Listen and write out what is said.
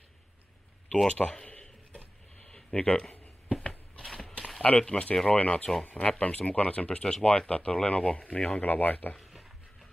Tuosta niinkö älyttömästi roinaa, että se on näppäimistö mukana, että sen pystyy edes vaihtaa, että on Lenovo niin hankala vaihtaa.